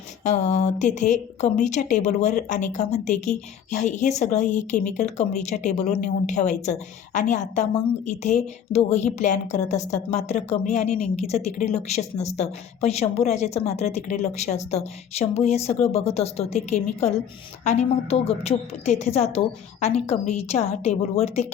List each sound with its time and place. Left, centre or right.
0.3 s a woman's voice: left